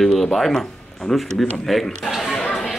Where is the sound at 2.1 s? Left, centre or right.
Centre.